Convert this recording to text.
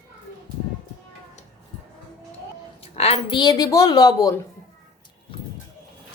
আর দিয়ে দিব লবণ।